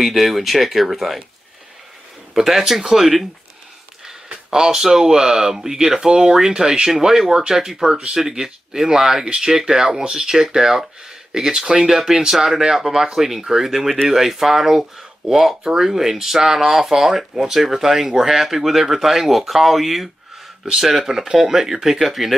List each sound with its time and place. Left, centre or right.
0.0 s speech: centre
2.3 s speech: centre
4.5 s speech: right; by 20.1 s centre
20.6 s speech: centre